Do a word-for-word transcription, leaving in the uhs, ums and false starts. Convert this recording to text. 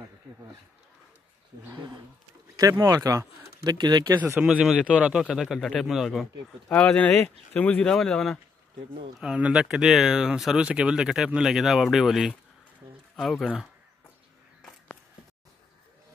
ټیپ مو ورکوه، دکې ځای کې څه مزي مزي تور اتو که دکل ټیپ مو ورکوه. هغه ځای نه دی چې مزي راولې دغه نه نه دک دې سرویس کې بل دک ټیپ نه لګي، دا وبډې ولي او کنه.